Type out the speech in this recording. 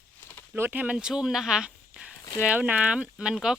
รดให้มันชุ่มนะคะ แล้วน้ำมันก็